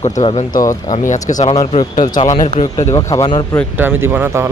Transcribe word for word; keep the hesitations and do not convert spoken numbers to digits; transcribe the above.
করতে পারবেন। তো আমি আজকে চালানোর প্রয়োগটা চালানের প্রয়োগটা দেবো, খাওয়ানোর প্রয়োগটা আমি দিব না, তাহলে।